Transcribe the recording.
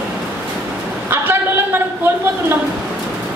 అట్లాంటి వాళ్ళని మనం కోల్పోతున్నాం.